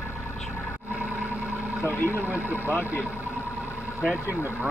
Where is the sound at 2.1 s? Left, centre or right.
Right.